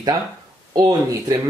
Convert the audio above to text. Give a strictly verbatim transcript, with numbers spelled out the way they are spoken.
Ogni tre.